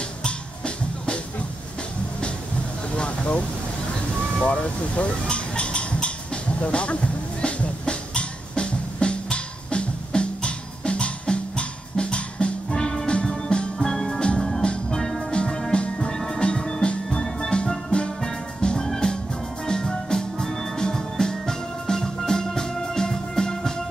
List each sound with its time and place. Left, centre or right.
0.2 s music: left
3.0 s vehicle: left
4.4 s a sound: left
7.4 s music: left